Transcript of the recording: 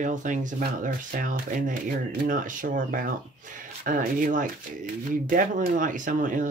Things about themselves and that you're not sure about. You definitely like someone.